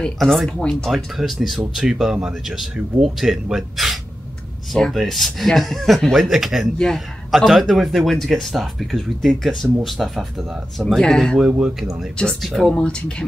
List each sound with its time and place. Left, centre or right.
0.2 s speech: centre
0.8 s a man's voice: centre
11.0 s speech: centre
11.5 s speech: centre
12.4 s speech: centre